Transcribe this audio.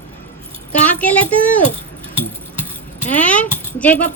का केले तू? हैं? जय।